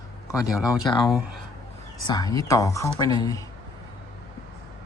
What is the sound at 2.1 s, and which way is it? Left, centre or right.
Speech, centre.